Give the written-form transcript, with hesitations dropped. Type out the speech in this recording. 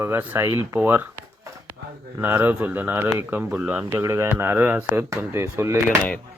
बघा, साहिल पवार नारळ सोलतो. नारळ एक कमी पडलो. आमच्याकडे काय नारळ असत, पण ते सोललेले नाहीत.